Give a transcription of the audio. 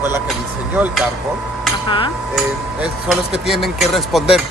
Fue la que diseñó el carport. Son los que tienen que responder.